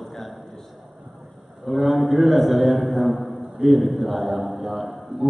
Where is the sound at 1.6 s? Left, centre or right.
Centre.